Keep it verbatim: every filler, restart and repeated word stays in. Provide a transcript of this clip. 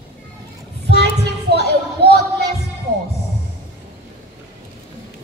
Fighting for a worthless cause.